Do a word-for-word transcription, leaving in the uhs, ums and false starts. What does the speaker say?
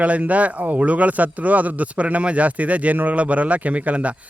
ಗಳಿಂದ ಹುಳುಗಳು ಸತ್ತರು ಅದ್ರ ದುಷ್ಪರಿಣಾಮ ಜಾಸ್ತಿ ಇದೆ, ಜೇನುಹುಳುಗಳು ಬರಲ್ಲ ಕೆಮಿಕಲಿಂದ.